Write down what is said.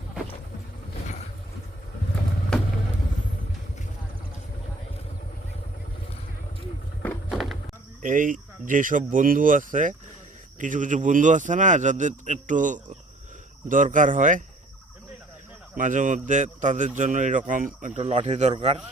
এই যেসব বন্ধু আছে, কিছু কিছু বন্ধু আছে না, যাদের একটু দরকার হয় মাঝে মধ্যে, তাদের জন্য এরকম একটু লাঠি দরকার।